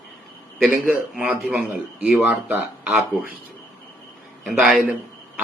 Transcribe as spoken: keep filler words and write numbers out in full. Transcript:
തെലുങ്ക് മാധ്യമങ്ങൾ ഈ വാർത്ത ആഘോഷിച്ചു. എന്തായാലും.